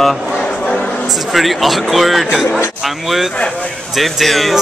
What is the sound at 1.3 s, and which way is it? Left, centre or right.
Speech, centre.